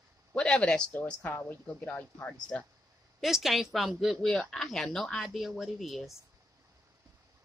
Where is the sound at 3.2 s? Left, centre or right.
Centre.